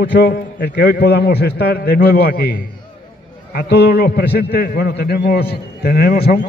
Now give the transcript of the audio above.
Mucho el que hoy podamos estar de nuevo aquí. A todos los presentes, bueno, tenemos a un